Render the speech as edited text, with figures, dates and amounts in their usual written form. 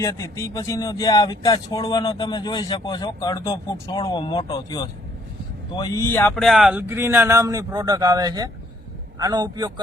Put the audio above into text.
હતી તે પછીનો જે આ વિકાસ છોડવાનો તમે જોઈ શકો છો કે અડધો ફૂટ છોડવો મોટો થયો છે. તો એ આપણે આ અલ્ગ્રીના નામની પ્રોડક્ટ આવે છે, આનો ઉપયોગ.